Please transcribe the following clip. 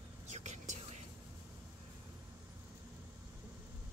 You can do it.